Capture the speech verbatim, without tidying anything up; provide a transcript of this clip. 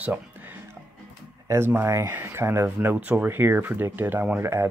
So, as my kind of notes over here predicted, I wanted to add